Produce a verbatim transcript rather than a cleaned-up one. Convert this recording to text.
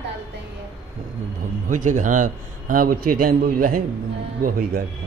डालते हैं ये? हो सके, हाँ हाँ, उतने टाइम वो जो है वो होगा।